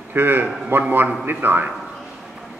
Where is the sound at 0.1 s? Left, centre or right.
Right.